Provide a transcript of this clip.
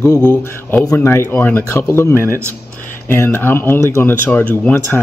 Google overnight or in a couple of minutes. And I'm only going to charge you one time.